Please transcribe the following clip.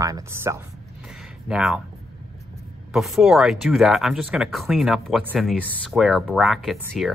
Itself. Now, before I do that, I'm just going to clean up what's in these square brackets here.